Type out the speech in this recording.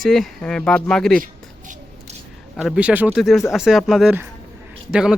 বাদ মাগরিব। আর বিশেষ অতিথি আছে আপনাদের দেখানোর।